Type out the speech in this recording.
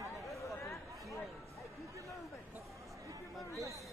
Fucking peeling. Hey, keep your moving. Keep your moving.